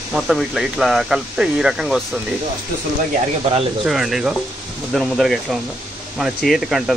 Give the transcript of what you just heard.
మొత్తం ఇట్లా ఇట్లా కలిపితే ఈ రకంగా వస్తుంది. ಅಷ್ಟು ಸುಲಭವಾಗಿ ಯಾರಿಗೆ ಬರಲ್ಲ ಇದು. చూడండి, ఇగో ముద్దలు ముద్దలుగా ఎట్లా ఉందో మన చేతికి అంటదు.